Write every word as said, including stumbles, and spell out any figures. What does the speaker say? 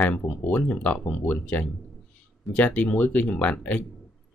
ែមប្រាំបួនខ្ញុំដកប្រាំបួនចេញអញ្ចឹងទីមួយគឺខ្ញុំបាន x។